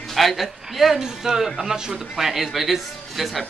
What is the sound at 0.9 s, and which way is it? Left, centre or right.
A man's voice, centre.